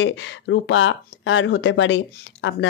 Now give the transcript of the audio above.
রূপা আর হতে পারে আপনার।